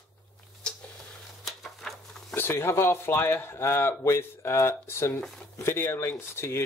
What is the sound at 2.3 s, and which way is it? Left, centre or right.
Speech, left.